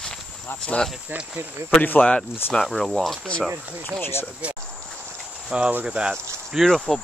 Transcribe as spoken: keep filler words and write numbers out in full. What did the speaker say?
It's not pretty flat and it's not real long, so that's what she said. Oh, look at that. Beautiful.